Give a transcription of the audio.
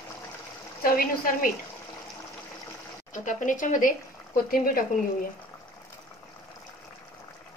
चवीनुसार मीठ. आता आपण याच्यामध्ये कोथिंबीर टाकून घेऊया.